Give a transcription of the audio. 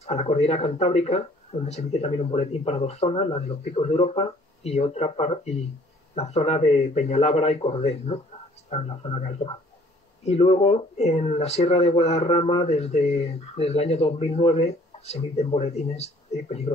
A la cordillera Cantábrica, donde se emite también un boletín para dos zonas, la de los Picos de Europa y la zona de Peñalabra y Cordel, ¿no? Está en la zona de Alto Campo. Y luego en la Sierra de Guadarrama, desde el año 2009, se emiten boletines de peligro.